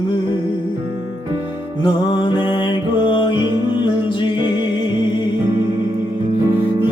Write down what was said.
넌 알고 있는지.